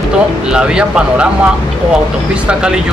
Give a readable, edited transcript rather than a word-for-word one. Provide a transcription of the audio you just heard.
La vía Panorama o autopista Cali.